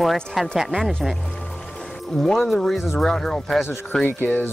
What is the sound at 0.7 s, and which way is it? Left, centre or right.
Speech, centre.